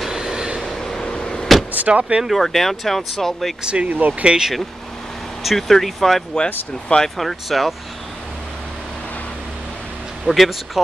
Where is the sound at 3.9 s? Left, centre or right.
Right.